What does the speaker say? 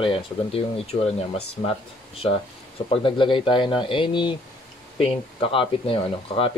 Ayan, so ganito yung itsura niya, mas matte siya. So pag naglagay tayo ng any paint, kakapit na yung ano, kakapit.